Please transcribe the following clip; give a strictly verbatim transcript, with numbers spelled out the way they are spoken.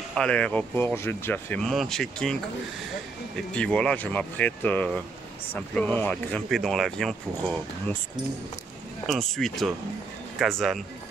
À l'aéroport, j'ai déjà fait mon check-in. Et puis voilà, je m'apprête euh, simplement à grimper dans l'avion pour euh, Moscou. Ensuite, Kazan.